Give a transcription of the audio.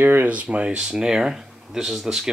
Here is my snare. This is the skin.